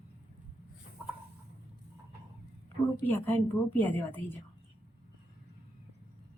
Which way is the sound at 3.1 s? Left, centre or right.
Centre.